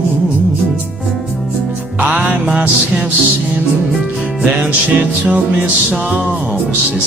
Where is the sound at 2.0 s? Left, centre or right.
Right.